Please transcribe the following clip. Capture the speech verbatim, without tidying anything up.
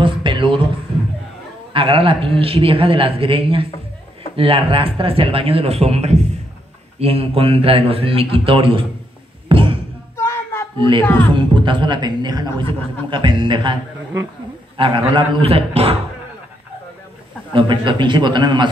Peludos. Agarra a la pinche vieja de las greñas, la arrastra hacia el baño de los hombres y en contra de los miquitorios. ¡Pum! Le puso un putazo a la pendeja, la güey se quedó como que pendeja. Agarró la blusa y ¡pum! Los, los pinches botones nomás.